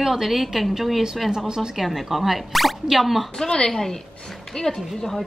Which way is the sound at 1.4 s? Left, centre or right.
Right.